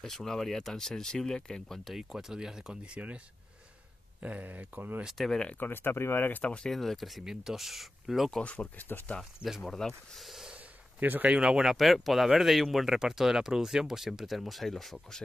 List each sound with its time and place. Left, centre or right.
0.0 s speech: centre
2.0 s speech: centre
4.2 s speech: right
5.1 s speech: centre
5.6 s speech: left
6.3 s speech: left
6.7 s speech: centre
8.3 s speech: left
8.8 s speech: left
9.7 s speech: centre
10.2 s snort: centre
11.0 s speech: right
11.4 s speech: centre